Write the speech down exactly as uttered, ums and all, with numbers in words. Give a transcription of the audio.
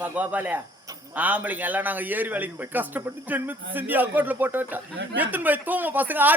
கோபாலே, ஆம்பளைங்க எல்லாம் நாங்க ஏரி வேலைக்கு போய் கஷ்டப்பட்டு ஜென்மத்தை செஞ்சு அக்கௌண்ட்ல போட்டு வச்சா எத்தனை போய் தூங்க பசங்க.